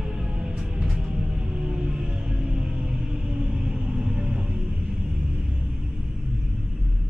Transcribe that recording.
(no speech)